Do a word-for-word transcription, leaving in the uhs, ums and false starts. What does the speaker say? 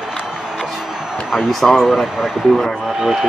Uh, you saw what I, what I could do when I, when I rotate.